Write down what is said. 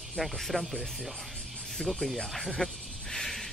なんかスランプですよ。すごく嫌。